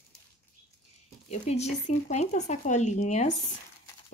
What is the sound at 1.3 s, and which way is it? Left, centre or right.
A woman's voice, left.